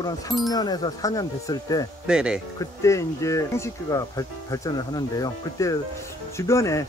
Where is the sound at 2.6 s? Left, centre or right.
Centre.